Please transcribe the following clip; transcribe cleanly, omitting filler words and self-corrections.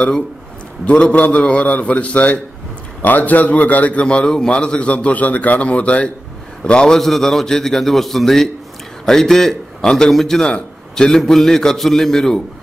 దూర ప్రాంత వ్యవహారాలు ఫలిస్తాయి. ఆధ్యాత్మిక కార్యక్రమాలు మానసిక సంతోషానికి కారణమవుతాయి. రావాల్సిన ధనం చేతికి అంది వస్తుంది. అయితే అంతకు మించిన చెల్లింపుల్ని, ఖర్చుల్ని మీరు